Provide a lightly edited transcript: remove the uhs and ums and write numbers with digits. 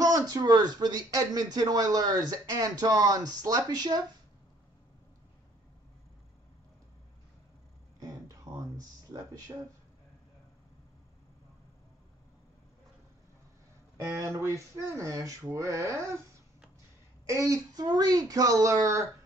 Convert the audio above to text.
Contours for the Edmonton Oilers, Anton Slepyshev. Anton Slepyshev. And we finish with a three-color